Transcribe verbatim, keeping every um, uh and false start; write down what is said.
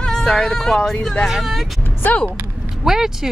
Sorry the quality's bad. So, where to?